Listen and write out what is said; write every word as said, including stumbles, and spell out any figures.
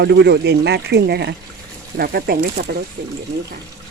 ดูโดดเด่นมากขึ้นนะคะ เราก็แต่งด้วยสับปะรดสีแบบนี้ค่ะ